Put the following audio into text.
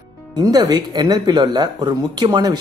இந்த வீக் NLPல உள்ள ஒரு முக்கியமான